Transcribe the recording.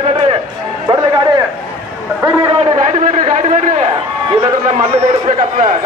ಬಿಡ್ರಿ, ಬರ್ಲಿ ಗಾಡಿ ಬಿಡ್ರಿ, ಗಾಡಿ ಗಾಡಿ ಬಿಡ್ರಿ, ಗಾಡಿ ಬಿಡ್ರಿ. ಇಲ್ಲಂದ್ರೆ ನಮ್ಮ ಮಣ್ಣು ಓಡಿಸ್ಬೇಕಾಗ್ತದ.